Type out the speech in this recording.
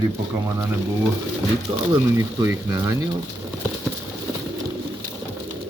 Поки мене не було, літали, ну ніхто їх не ганяв.